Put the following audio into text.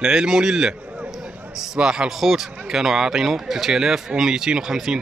العلم لله. الصباح الخوت كانوا عاطينو 3250.